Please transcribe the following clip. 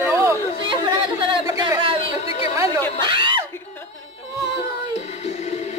Estoy esperando que salga la parte de radio. Me estoy quemando.